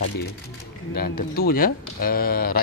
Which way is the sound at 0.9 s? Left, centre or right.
Left.